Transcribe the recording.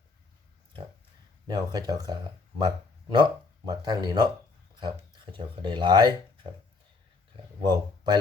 ครับ แนวเขาเจ้าก็มักเนาะมักทางนี้เนาะครับเขาเจ้าก็ได้หลายครับ เว้าไป